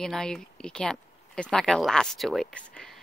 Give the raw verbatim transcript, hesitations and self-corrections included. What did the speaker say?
You know, you, you can't, it's not gonna last two weeks.